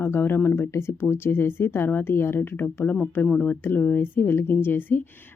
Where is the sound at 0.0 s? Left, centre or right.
Left.